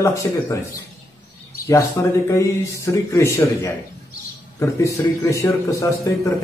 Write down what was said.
लक्षात येत नसते की असणारे जे काही स्त्रीकेशर जे आहे, तर ते स्त्रीकेशर कसं असतंय तर.